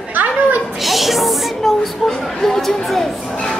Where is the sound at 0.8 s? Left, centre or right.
Centre.